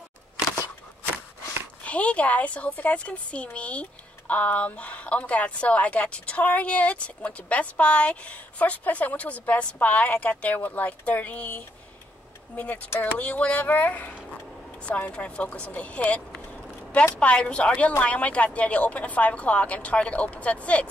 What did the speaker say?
Hey guys, so hope you guys can see me. Oh my god, so I got to Target, went to Best Buy. First place I went to was Best Buy. I got there with like 30 minutes early or whatever. Sorry, I'm trying to focus on the hit. Best Buy, there was already a line when I got there. They opened at 5 o'clock and Target opens at 6.